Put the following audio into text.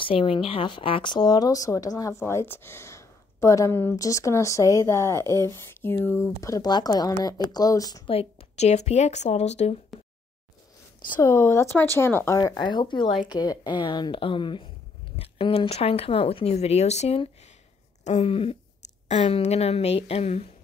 Saving half axolotl, so it doesn't have lights. But I'm just gonna say that if you put a black light on it, it glows like JFP axolotls do. So that's my channel art. I hope you like it, and I'm gonna try and come out with new videos soon. I'm gonna make.